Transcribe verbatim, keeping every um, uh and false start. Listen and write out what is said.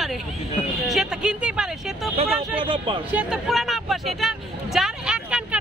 সে তো কিনতেই পারে, সে তো সে তো পুরানো অভ্যাস। এটা যার এক কান।